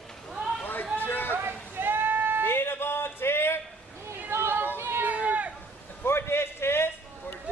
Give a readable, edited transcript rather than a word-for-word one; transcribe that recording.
Mic check. Need a volunteer. Need a volunteer. For dishes.